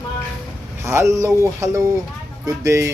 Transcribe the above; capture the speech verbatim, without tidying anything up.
Hello, hello. Good day.